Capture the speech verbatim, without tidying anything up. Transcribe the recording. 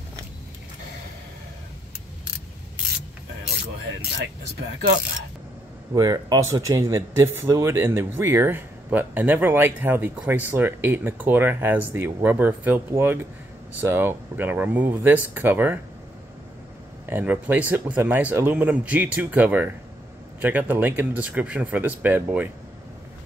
And we'll go ahead and tighten this back up. We're also changing the diff fluid in the rear, but I never liked how the Chrysler eight and a quarter has the rubber fill plug, so we're gonna remove this cover and replace it with a nice aluminum G two cover. Check out the link in the description for this bad boy.